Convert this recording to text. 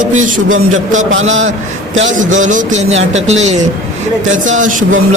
शुभम जगताप आला, त्यास गहलोत यांनी अटकले. त्याचा शुभमला.